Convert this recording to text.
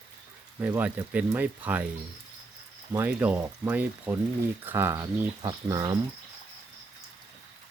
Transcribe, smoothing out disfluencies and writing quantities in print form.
ไม่ว่าจะเป็นไม้ไผ่ ไม้ดอก ไม้ผล มีข่า มีผักหนาม